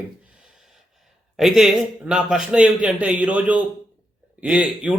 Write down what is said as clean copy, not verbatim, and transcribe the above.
అయితే నా ప్రశ్న ఏమిటి అంటే, ఈరోజు.